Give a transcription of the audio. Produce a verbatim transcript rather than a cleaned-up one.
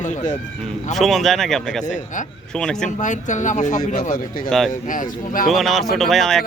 হুম, সুমন যায় নাকি আপনার কাছে? হ্যাঁ? সুমন একদিন ভাইয়ের চ্যানেলে আমার সব ভিডিও পাবে। তাই? হ্যাঁ, সুমন ভাই। সুমন আমার ছোট ভাই, আমার।